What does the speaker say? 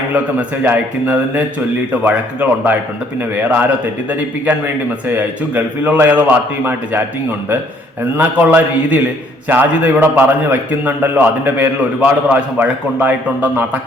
ആരെങ്കിലുമൊക്കെ മെസ്സേജ് അയക്കുന്നതിനെ ചൊല്ലിയിട്ട് വഴക്കുകൾ ഉണ്ടായിട്ടുണ്ട്. പിന്നെ വേറെ ആരോ തെറ്റിദ്ധരിപ്പിക്കാൻ വേണ്ടി മെസ്സേജ് അയച്ചു, ഗൾഫിലുള്ള ഏതോ പാർട്ടിയുമായിട്ട് ചാറ്റിംഗ് ഉണ്ട് എന്നൊക്കെ ഉള്ള രീതിയിൽ ഷാജിദ ഇവിടെ പറഞ്ഞ് വയ്ക്കുന്നുണ്ടല്ലോ. അതിന്റെ പേരിൽ ഒരുപാട് പ്രാവശ്യം വഴക്കുണ്ടായിട്ടുണ്ടെന്നടക്കം.